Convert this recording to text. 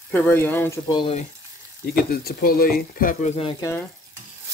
Puree your own chipotle. You get the chipotle peppers in a can.